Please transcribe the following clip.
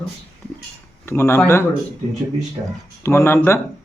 তোমার নামটা? ফাইন করেছে। 320 টাকা। তোমার নামটা?